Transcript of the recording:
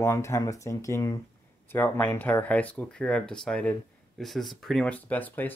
Long time of thinking throughout my entire high school career, I've decided this is pretty much the best place.